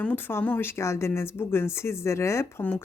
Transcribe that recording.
Mutfağıma hoş geldiniz. Bugün sizlere pamuk